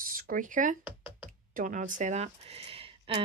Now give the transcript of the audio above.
Scricca, don't know how to say that.